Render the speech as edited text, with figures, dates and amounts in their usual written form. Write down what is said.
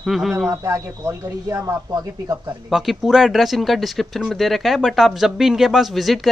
हमें वहाँ पे आके कॉल करीजिए, हम आपको आके पिकअप कर लेंगे। बाकी पूरा एड्रेस इनका डिस्क्रिप्शन में दे रखा है, बट आप जब भी इनके पास विजिट